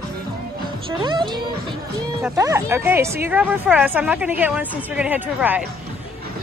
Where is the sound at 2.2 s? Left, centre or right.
Centre.